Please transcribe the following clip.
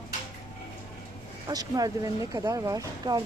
Aşk merdivenine kadar var.